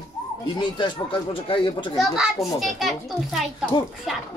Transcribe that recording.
I mi też pokaż, poczekaj, poczekaj, ja ci pomogę. Zobaczcie kaktusa i to kwiat.